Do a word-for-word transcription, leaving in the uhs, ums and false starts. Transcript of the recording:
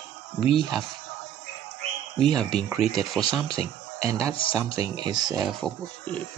We have we have been created for something, and that something is uh, for.